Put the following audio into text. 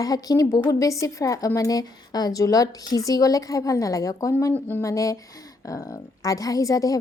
শাকখিনি বহুত বেছি ফ্ৰাই মানে জোলত সিজি গ'লে খাই ভাল নালাগে, অকণমান মানে আধা সিজাতেহে।